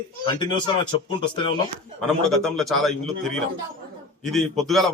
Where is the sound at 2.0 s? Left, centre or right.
Centre.